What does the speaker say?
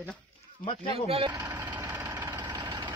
मत फेंको।